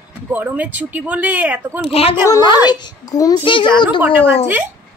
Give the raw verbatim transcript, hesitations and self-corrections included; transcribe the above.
গরমের ছুটি বলে এতক্ষণ ঘুমাতে হয়? এখন আমি ঘুম থেকে তুমি জানো কটা উঠবো। বাজে?